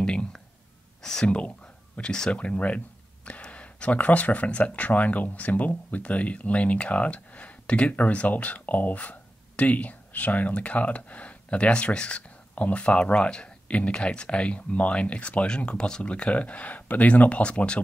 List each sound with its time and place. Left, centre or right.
0.0 s a sound: centre
1.2 s speech: left
2.3 s speech: left